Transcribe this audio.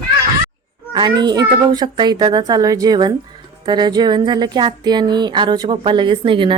आणि इथं बघू शकता, इथं आता चालू आहे जेवण. तर जेवण झालं की आत्ती आणि आरोचे पप्पा लगेच निघणार.